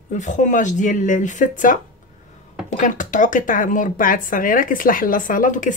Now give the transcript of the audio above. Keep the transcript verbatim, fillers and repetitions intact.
ال fromage ديال الفته وكنقطعو قطع مربعات صغيرة، كيصلح la salade.